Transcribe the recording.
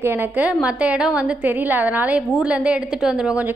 எனக்கு மற்ற இடம் வந்து தெரியல, அதனால் ஊர்லேருந்தே எடுத்துகிட்டு வந்துடுவேன். கொஞ்சம்.